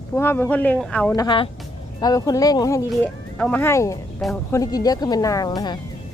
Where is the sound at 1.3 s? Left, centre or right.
Left.